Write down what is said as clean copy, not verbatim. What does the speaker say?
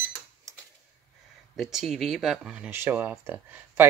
The TV, but I want to show off the fire.